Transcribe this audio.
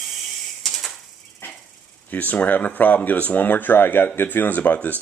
Houston, we're having a problem. Give us one more try. I got good feelings about this.